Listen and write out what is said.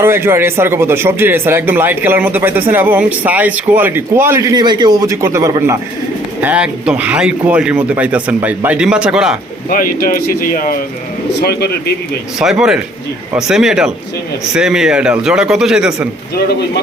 আরও এক জোড়া রেসার কবুতর, সবজি রেসার, একদম লাইট কালার মধ্যে পাইতেছেন এবং size quality quality নিয়ে ভাই কেউ অভিযোগ করতে পারবেন না, একদম হাই কোয়ালিটির মধ্যে পাইতেছেন ভাই। ভাই, ডিম বাচ্চা করা? ভাই, এটা হচ্ছে যে 6 করের বেবি ভাই। 6 পরের? জি। ও, semi adult. Semi adult। Semi adult. জোড়া কত চাইতেছেন? জোড়াটা ভাই।